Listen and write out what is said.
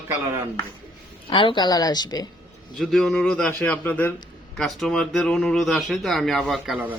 Colour আনবো। আরো colour আসবে। যদি অনুরোধ আসে, আপনাদের কাস্টমারদের অনুরোধ আসে, তো আমি আবার কালার।